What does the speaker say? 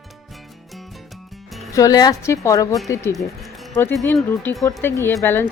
চলে আসছি পরবর্তী টিপে। প্রতিদিন রুটি করতে গিয়ে বেলন।